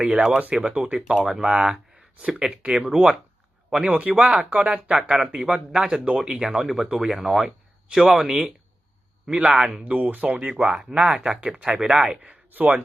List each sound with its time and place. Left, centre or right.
0.0 s speech: centre
1.5 s speech: right
4.4 s speech: right
4.9 s speech: centre
9.3 s speech: right
9.8 s speech: right
10.7 s speech: centre
10.9 s speech: right
11.2 s speech: centre
11.9 s speech: right